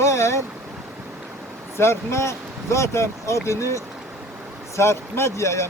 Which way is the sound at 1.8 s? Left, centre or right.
Left.